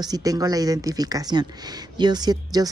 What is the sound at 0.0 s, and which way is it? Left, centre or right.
Speech, centre.